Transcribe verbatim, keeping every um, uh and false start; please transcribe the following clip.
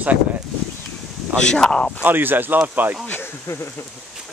Sack that. I'll use, Shut up. I'll use that as live bait.